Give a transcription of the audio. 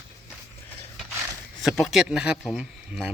Sprocket นะครับผม